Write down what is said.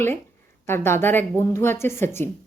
তার দাদার এক বন্ধু আছে সচিন।